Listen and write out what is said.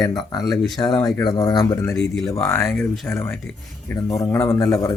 നല്ല വിശാലമായി കിടന്നുറങ്ങാൻ പറ്റുന്ന രീതിയിൽ ഭയങ്കര വിശാലമായിട്ട് കിടന്നുറങ്ങണമെന്നല്ല പറയുന്നത്.